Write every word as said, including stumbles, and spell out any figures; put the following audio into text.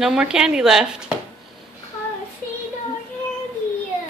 No more candy left.